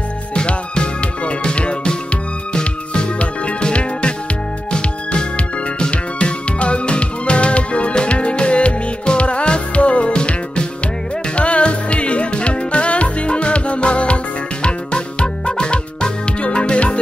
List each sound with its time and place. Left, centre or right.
0.3 s music: left
5.8 s music: left